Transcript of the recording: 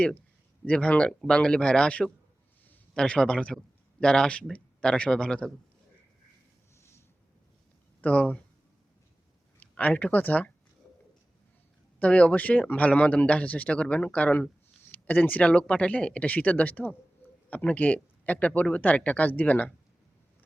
যে বাঙালি ভাইরা আসুক, তারা সবাই ভালো থাকুক, যারা আসবে তারা সবাই ভালো থাকুক। তো আরেকটা কথা, তবে অবশ্যই ভালো মাধ্যম দিয়ে আসার চেষ্টা করবেন, কারণ এজেন্সিরা লোক পাঠাইলে এটা শীতের দোষ তো, আপনাকে একটার পরিবর্তে আরেকটা কাজ দিবে না।